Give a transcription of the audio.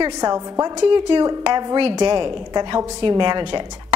Yourself, what do you do every day that helps you manage it?